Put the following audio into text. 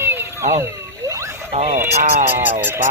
เอา เอา เอา ไป